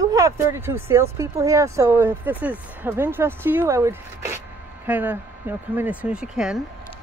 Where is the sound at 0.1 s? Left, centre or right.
Centre.